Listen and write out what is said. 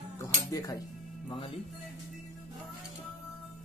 তো হাত দিয়ে খাই বাঙালি।